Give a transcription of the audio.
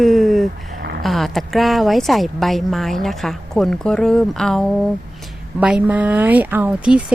คือ ตะกร้าไว้ใส่ใบไม้นะคะ คนก็เริ่มเอา ใบไม้เอาที่เศ